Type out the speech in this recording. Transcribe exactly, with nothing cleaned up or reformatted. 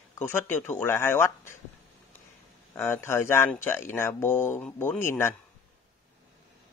Công suất tiêu thụ là hai oát. À, thời gian chạy là bốn nghìn lần.